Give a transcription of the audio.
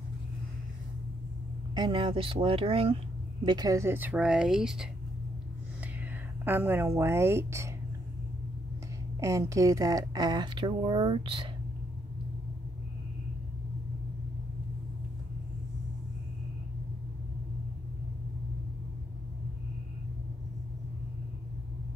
And now this lettering, because it's raised, I'm going to wait and do that afterwards.